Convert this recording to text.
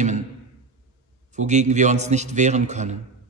Wogegen wir uns nicht wehren können.